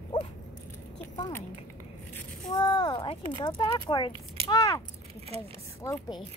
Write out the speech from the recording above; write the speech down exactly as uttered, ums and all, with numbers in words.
Ooh, keep falling. Whoa, I can go backwards. Ah, because it's slopey.